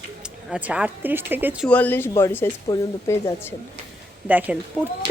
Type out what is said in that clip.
আচ্ছা, 38 থেকে 44 body size পর্যন্ত পেয়ে যাচ্ছেন। দেখেন।